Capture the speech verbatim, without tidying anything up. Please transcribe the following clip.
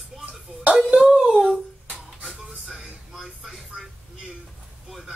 I know. I've got to say, my favourite new boy band.